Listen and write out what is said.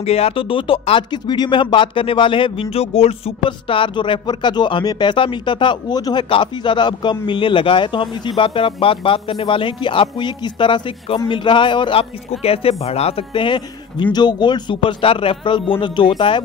यार। तो दोस्तों आज की इस वीडियो में हम बात करने वाले हैं WinZO gold superstar जो रेफर का जो हमें पैसा मिलता था वो जो है काफी ज्यादा अब कम मिलने लगा है। तो हम इसी बात पर आप बात करने वाले हैं कि आपको ये किस तरह से कम मिल रहा है और आप इसको कैसे बढ़ा सकते हैं। WinZO gold superstar referral bonus जो होता है।